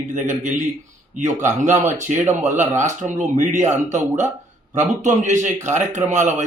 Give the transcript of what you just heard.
ఇంటి దగ్గరికి వెళ్ళి ఈ యొక్క హంగామా చేయడం వల్ల రాష్ట్రంలో మీడియా అంతా కూడా ప్రభుత్వం చేసే కార్యక్రమాల వైపు.